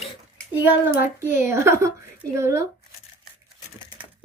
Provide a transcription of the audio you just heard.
이걸로 막기예요. 이걸로.